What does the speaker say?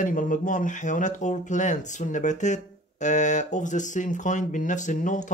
Animal مجموعة من الحيوانات or plants والنباتات of the same kind من نفس النوع.